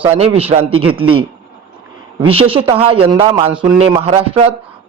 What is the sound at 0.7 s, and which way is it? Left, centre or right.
Speech, right.